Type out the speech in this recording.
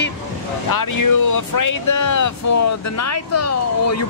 Are you afraid for the night or you